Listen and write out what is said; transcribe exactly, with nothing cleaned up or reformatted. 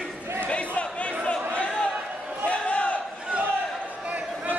Face up, face up, head up, head up.